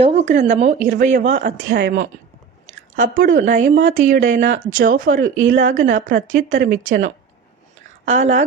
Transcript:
యోబు గ్రంథము 20వ అధ్యాయము. అప్పుడు నయమాతీయుడైన జోఫరు ఈలాగున ప్రత్యుత్తరమిచ్చెను.